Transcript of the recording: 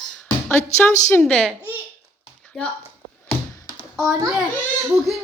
Açacağım şimdi. Ya anne bugün.